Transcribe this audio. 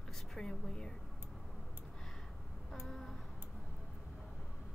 Looks pretty weird.